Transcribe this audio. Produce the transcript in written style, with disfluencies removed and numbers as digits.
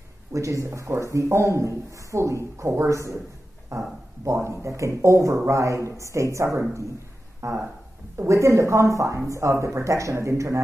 Which is, of course, the only fully coercive body that can override state sovereignty within the confines of the protection of international.